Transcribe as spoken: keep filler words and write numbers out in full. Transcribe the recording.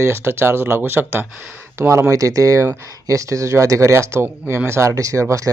Extra charge लागू शकता. तुम्हाला माहिती आहे, ते एस टीचा जो अधिकारी असतो M S R T सीवर बसल्या.